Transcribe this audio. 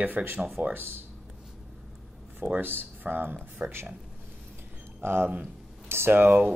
A frictional force. Force from friction. So